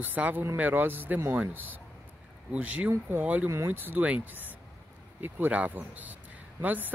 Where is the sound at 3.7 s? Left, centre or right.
Right.